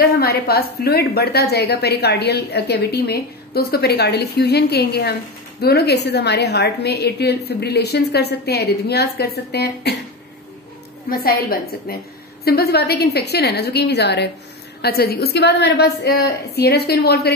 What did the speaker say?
अगर हमारे पास फ्लूइड बढ़ता जाएगा पेरिकार्डियल कैविटी में तो उसको पेरिकार्डियल इफ्यूजन कहेंगे हम। दोनों केसेस हमारे हार्ट में एट्रियल फिब्रिलेशंस कर सकते हैं, एरिथमियाज कर सकते हैं, मसाइल बन सकते हैं। सिंपल सी बात है कि इन्फेक्शन है ना जो कहीं भी जा रहा है। अच्छा जी, उसके बाद हमारे पास सीएनएस को इन्वॉल्व करेगा।